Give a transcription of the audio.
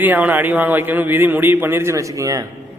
அவனை அடி வாங்க வைக்கணும் விதி முடிவு பண்ணிருச்சுன்னு வச்சுக்கோங்க.